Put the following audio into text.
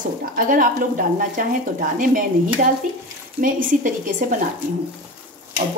Soda. अगर आप लोग डालना चाहें तो डालें, मैं नहीं डालती, मैं इसी तरीके से बनाती हूँ। और।